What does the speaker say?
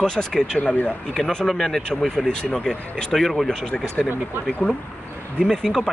Cosas que he hecho en la vida y que no solo me han hecho muy feliz, sino que estoy orgulloso de que estén en mi currículum. Dime cinco.